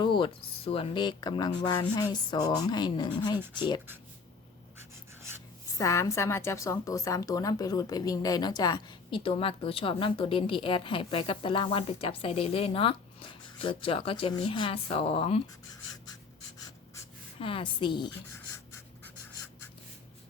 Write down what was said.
รูด ส่วนเลขกำลังวันให้2ให้1ให้7 3สามารถจับ2ตัว3ตัวนำไปรูดไปวิ่งได้เนาะจ้ะมีตัวมักตัวชอบนำตัวเด่นที่แอดให้ไปกับตารางวันไปจับใส่ได้เลยเนาะ ตัวเจาะก็จะมี52 54